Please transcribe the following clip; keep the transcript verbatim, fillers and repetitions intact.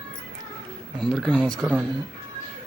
అందరికీ నమస్కారం అండి.